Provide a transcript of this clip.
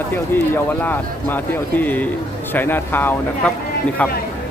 เที่ยวที่เยาวราชมาเที่ยวที่ไชน่าทาวน์นะครับนี่ครับ